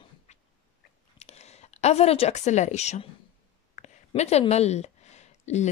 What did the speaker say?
Average acceleration، مثل ما.